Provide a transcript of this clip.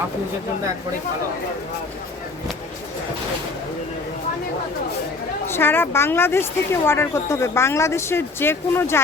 ইউজের জন্য একবারেই ভালো হবে। সারা বাংলাদেশ থেকে অর্ডার করতে হবে, বাংলাদেশের যে কোনো জায়গা।